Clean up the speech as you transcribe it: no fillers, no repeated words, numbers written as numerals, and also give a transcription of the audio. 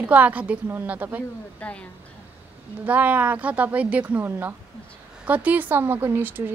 को आँखा देख्नुहुन्न तपाईँ? दायाँ आँखा। दायाँ आँखा तपाईँ देख्नुहुन्न। कतिसम्मको निष्ठुरी।